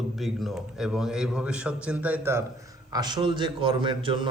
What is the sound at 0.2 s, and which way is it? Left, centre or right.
A man's voice, centre.